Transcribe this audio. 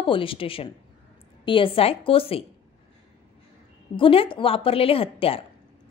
Police station, PSI Kose. गुन्ह्यात वापरलेले हत्यार.